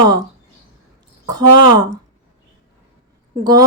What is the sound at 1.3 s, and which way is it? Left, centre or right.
Speech, centre.